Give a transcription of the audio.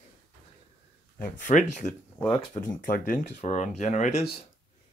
I have a fridge that works but isn't plugged in because we're on generators.